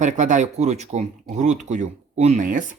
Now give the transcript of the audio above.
Перекладаю курочку грудкою униз.